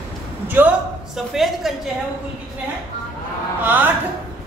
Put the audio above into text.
जो सफेद कंचे हैं वो कुल कितने हैं? 8।